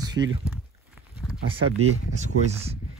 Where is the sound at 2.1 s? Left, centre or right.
Centre.